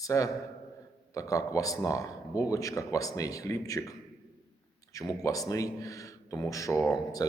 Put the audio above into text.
Це така квасна булочка, квасний хлібчик. Чому квасний? Тому що це